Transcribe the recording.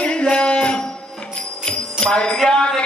മര്യാദ.